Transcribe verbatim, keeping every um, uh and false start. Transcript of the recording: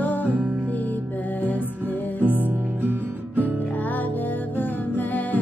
You're the best listener that I've ever met.